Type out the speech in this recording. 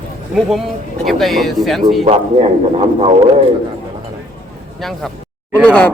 หมูผมเก็บได้140,000 บาทแห้งสนามเทาเอ้ย ยังครับ บ่รู้ครับ